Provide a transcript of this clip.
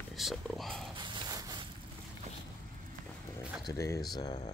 So today is